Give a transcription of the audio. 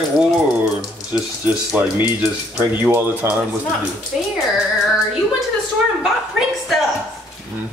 War, or is this just like me just pranking you all the time? What's the deal? Not fair. You went to the store and bought prank stuff.